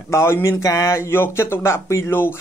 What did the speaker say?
ដោយមានការយកចិត្តទុកដាក់ពីលោក។